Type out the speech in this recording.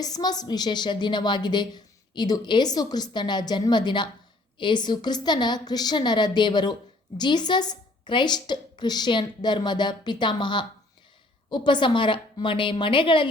Christmas ವಿಶೇಷ ದಿನವಾಗಿದೆ. ಇದು ಏಸು ಕ್ರಿಸ್ತನ ಜನ್ಮದಿನ. ಏಸು ಕ್ರಿಸ್ತನ ಕ್ರಿಶ್ಚಿಯನ್ನರ ದೇವರು, ಜೀಸಸ್ ಕ್ರೈಸ್ಟ್ ಕ್ರಿಶ್ಚಿಯನ್ ಧರ್ಮದ ಪಿತಾಮಹ. ಉಪಸಂಹಾರ: ಮನೆ ಮನೆಗಳಲ್ಲಿ.